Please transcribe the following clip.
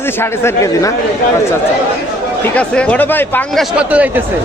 4.5 KG না? আচ্ছা আচ্ছা, ঠিক আছে। বড় ভাই, পাঙ্গাস কত যাইতেছে?